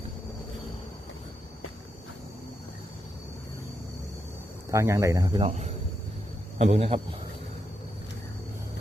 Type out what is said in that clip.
ทางยางไหนนะครับพี่น้อง มาเบิ่งนะครับ